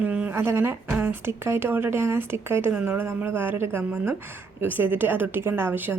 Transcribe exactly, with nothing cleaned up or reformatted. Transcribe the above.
അതങ്ങനെ സ്റ്റിക്കായിട്ട് ഓൾറെഡി അങ്ങനെ സ്റ്റിക്കായിട്ട് നിന്നോളൂ. നമ്മൾ വേറൊരു ഗമ്മൊന്നും യൂസ് ചെയ്തിട്ട് അത് ഒട്ടിക്കേണ്ട ആവശ്യം.